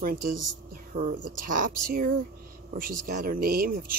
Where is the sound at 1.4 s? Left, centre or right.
Right.